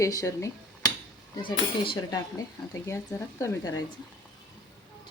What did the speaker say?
केशरने, त्यासाठी केशर टाकले. आता गॅस जरा कमी करायचा.